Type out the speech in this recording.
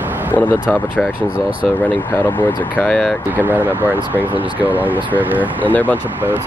One of the top attractions is also renting paddleboards or kayak. You can rent them at Barton Springs and just go along this river. And there are a bunch of boats.